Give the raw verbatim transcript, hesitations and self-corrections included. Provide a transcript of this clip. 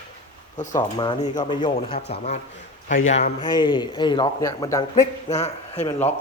ทดสอบมานี่ก็ไม่โยกนะครับ สามารถพยายามให้ไอ้ล็อกเนี่ยมันดังคลิกนะฮะให้มันล็อก